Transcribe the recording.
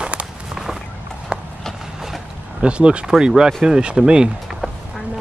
This looks pretty raccoonish to me.